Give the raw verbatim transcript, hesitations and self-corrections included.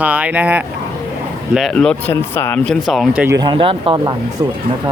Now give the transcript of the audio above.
ท้ายนะฮะ และรถชั้น สาม ชั้น สอง จะอยู่ทางด้านตอนหลังสุดนะครับ